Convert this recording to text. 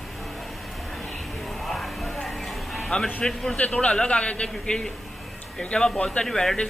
हम street food से थोड़ा अलग आ गए थे क्योंकि इनके पास बहुत सारी वैरायटीज।